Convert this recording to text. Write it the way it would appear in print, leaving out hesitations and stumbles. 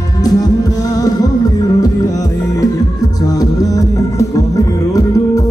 ชาวนาขอให้รวยใหญ่ ชาวไร่ขอให้รวยด้